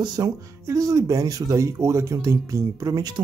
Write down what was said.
Eles liberem isso daí ou daqui um tempinho. Provavelmente estão.